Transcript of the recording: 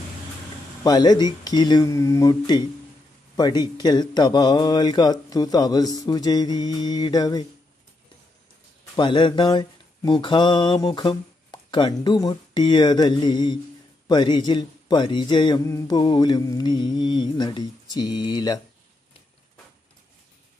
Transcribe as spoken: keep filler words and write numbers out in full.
പല ദിക്കിലും മുട്ടി പടിക്കൽ തപാൽ കാത്തു തപസ്സു ചെയ്തിടവേ പലനാൾ മുഖാമുഖം കണ്ടുമുട്ടിയതല്ലേ, പരിചിൽ പരിചയം പോലും നീ നടിച്ചീല.